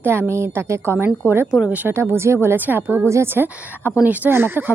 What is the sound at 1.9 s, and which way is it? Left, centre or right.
Speech, right.